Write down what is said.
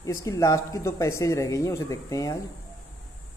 इसकी लास्ट की दो पैसेज रह गई हैं, उसे देखते हैं आज।